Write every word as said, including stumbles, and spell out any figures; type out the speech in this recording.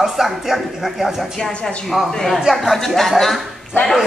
上这样给它压下去，压下去，对，这样看起来才才会。